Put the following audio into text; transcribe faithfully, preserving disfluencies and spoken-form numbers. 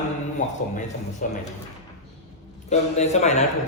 มันเหมาะสมไหมสมมติสมัยนี้ ก็ในสมัยนั้นผม